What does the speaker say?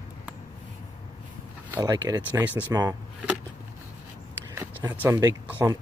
I like it. It's nice and small. It's not some big clump